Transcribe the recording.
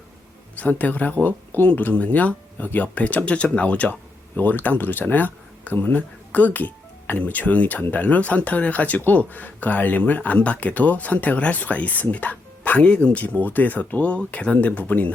선택을 하고 꾹 누르면요, 여기 옆에 점점점 나오죠. 요거를 딱 누르잖아요. 그러면은 끄기 아니면 조용히 전달을 선택을 해가지고 그 알림을 안 받게도 선택을 할 수가 있습니다. 방해금지 모드에서도 개선된 부분이.